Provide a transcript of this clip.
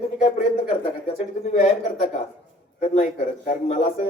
तुम्ही काय प्रयत्न करता का? त्यासाठी तुम्ही व्यायाम करता का? तर नाही करत. कारण मला असं.